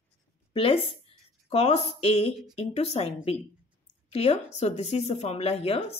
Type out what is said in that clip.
plus cos A into sin B. Clear? So this is the formula here.